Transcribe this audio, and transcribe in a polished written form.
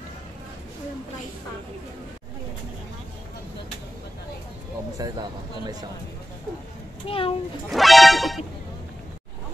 Walang price packet yan. O, magsalita ka kung may sound. Meow.